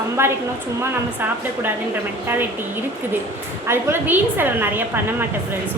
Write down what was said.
சம்பாதிக்கணும், சும்மா நம்ம சாப்பிடக்கூடாதுன்ற மென்டாலிட்டி இருக்குது. அது போல் வீண் செலவு நிறைய பண்ண மாட்டேன் ஃப்ரெண்ட்ஸ்.